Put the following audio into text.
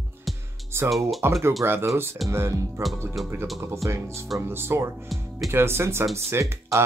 So I'm gonna go grab those and then probably go pick up a couple things from the store, because since I'm sick,